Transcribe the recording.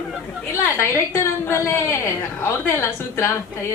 ಇಲ್ಲ, ಡೈರೆಕ್ಟರ್ ಅಂದ್ಮೇಲೆ ಅವ್ರದ್ದೇ ಅಲ್ಲ ಸೂತ್ರ ಕೈ.